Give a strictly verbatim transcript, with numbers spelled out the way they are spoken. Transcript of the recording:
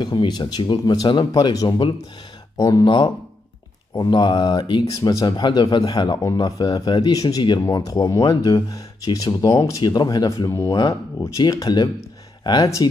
نعطيكم مثال، تيقول لك مثلا par exemple on a on a x مثلا بحال دابا في هذه الحالة on a في هذه شنو تيدير؟ Moins trois moins deux، تيكتب donc تيضرب هنا في ال moins وتيقلب عاد.